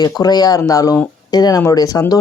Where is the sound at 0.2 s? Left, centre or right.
Centre.